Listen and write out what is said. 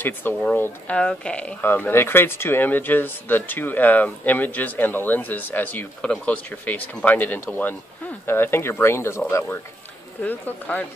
The world. Okay. And it creates two images, the two images and the lenses as you put them close to your face, combine it into one. I think your brain does all that work. Google Cardboard.